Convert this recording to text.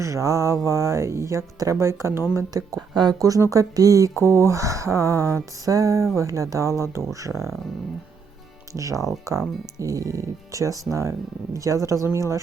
Держава, як треба економити кожну копійку. Це виглядало дуже жалко. І чесно, я зрозуміла,